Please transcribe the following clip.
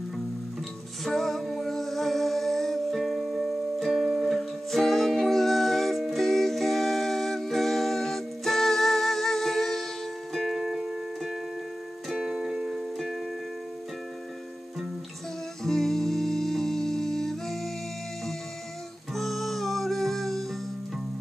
From where life began that day. The healing water.